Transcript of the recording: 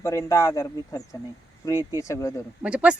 पर्यंत 10,000 बी खर्च नाही, फ्री ते सगळं धरून. म्हणजे 35.